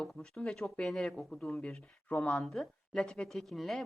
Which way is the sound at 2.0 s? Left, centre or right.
Left.